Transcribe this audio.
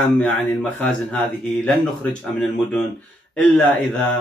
يعني المخازن هذه لن نخرجها من المدن إلا إذا.